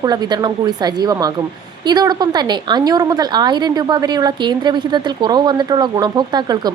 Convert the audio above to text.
വിതരണം കൂടി സജീവമാകും. ഇതോടൊപ്പം തന്നെ 500 മുതൽ 1000 രൂപ വരെയുള്ള കേന്ദ്രവിഹിതത്തിൽ കുറവ് വന്നിട്ടുള്ള ഗുണഭോക്താക്കൾക്കും